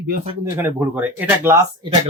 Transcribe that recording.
কিন্তু এখানে ভুল করে, এটা গ্লাস, এটা।